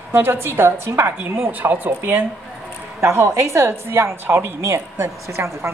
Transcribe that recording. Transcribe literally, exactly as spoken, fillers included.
那就记得请把萤幕朝左边，然后 Acer 的字样朝里面，那就这样子放。